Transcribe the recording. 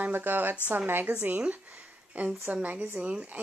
Ago at some magazine, in some magazine.